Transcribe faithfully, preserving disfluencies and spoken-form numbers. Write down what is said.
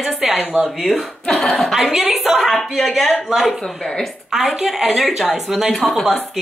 Just say I love you. I'm getting so happy again. Like, so embarrassed. I get energized when I talk about skin.